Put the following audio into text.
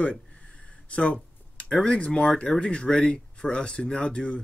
It. So everything's marked, everything's ready for us to now do